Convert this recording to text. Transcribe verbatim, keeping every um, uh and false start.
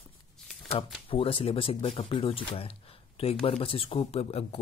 का पूरा सिलेबस एक बार कंप्लीट हो चुका है। तो एक बार बस इसको।